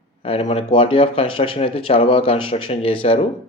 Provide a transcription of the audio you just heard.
And మన quality of construction అయితే చాలా బాగా కన్స్ట్రక్షన్ చేశారు.